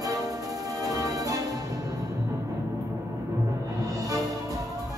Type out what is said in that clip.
(no speech)